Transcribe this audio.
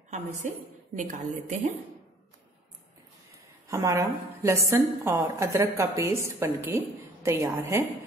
हम इसे निकाल लेते हैं। हमारा लहसुन और अदरक का पेस्ट बनके तैयार है।